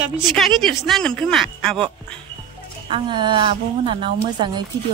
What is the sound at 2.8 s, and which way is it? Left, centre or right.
A woman's voice, centre.